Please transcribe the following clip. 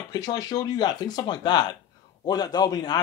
Picture I showed you? Yeah, I think something like that. Or that'll be an